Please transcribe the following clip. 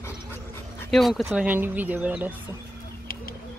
Io comunque sto facendo il video per adesso.